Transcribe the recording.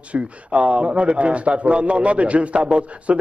To not the dream start for not the dream start, but so.